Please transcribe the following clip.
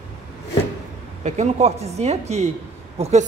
Pequeno cortezinho aqui, porque